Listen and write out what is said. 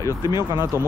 寄ってみようかなと思